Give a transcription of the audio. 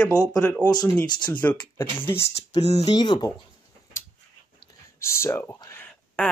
But it also needs to look at least believable. So,